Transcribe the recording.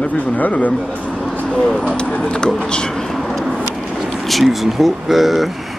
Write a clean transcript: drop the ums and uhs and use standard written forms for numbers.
Never even heard of them. Got Gieves and Hawke there.